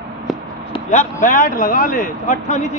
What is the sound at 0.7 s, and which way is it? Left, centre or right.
Speech, left.